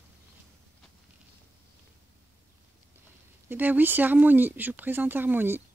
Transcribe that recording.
Eh bien oui, c'est Harmonie. Je vous présente Harmonie.